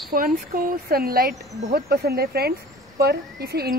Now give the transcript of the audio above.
Ferns को sunlight बहुत पसंद है फ्रेंड्स, पर इसे।